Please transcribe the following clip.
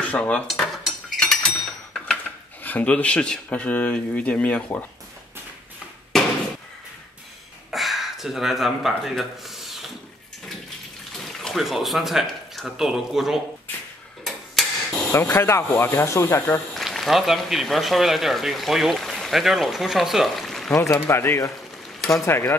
省了很多的事情，还是有一点面糊了。接下来咱们把这个烩好的酸菜给它倒到锅中，咱们开大火给它收一下汁儿，然后咱们给里边稍微来点这个蚝油，来点老抽上色，然后咱们把这个酸菜给它。